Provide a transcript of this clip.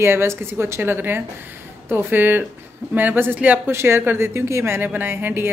DIYs किसी को अच्छे लग रहे हैं तो फिर मैंने बस इसलिए आपको शेयर कर देती हूँ कि ये मैंने बनाए हैं।